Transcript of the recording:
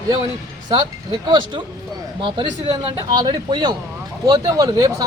ఏమని sir request, మా పరిస్థితి ఏంటంటే ఆల్రెడీ పోయాం, పోతే వాళ్ళు రేపు.